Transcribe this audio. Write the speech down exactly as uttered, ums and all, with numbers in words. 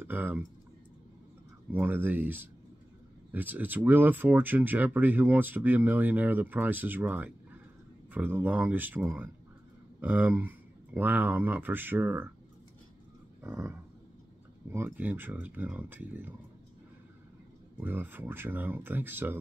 Um, one of these. It's, it's Wheel of Fortune, Jeopardy, Who Wants to Be a Millionaire, The Price is Right, for the longest one. Um, wow, I'm not for sure. Uh, what game show has been on T V long? Wheel of Fortune, I don't think so.